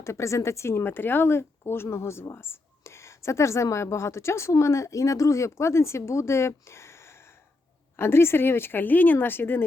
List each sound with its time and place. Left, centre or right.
0.0 s speech: left